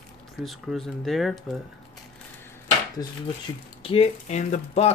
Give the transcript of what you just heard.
A few screws in there, but this is what you get in the box.